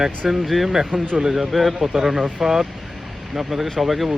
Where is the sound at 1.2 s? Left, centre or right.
Centre.